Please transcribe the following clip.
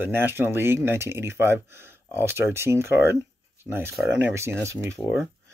The National League 1985 All-Star Team card. It's a nice card. I've never seen this one before.